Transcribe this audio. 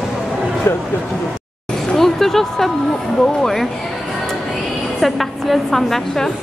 Je trouve toujours ça beau, cette partie-là du centre d'achat.